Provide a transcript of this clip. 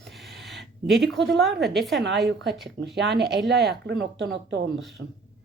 Dedikodular da desen ayyuka çıkmış. Yani elli ayaklı nokta nokta olmuşsun.